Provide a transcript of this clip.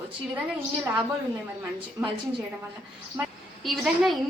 ఈ విధంగా ఇన్ని లాభాలు ఉన్నాయి మరి మంచి మల్చింగ్ చేయడం వల్ల. మరి ఈ విధంగా.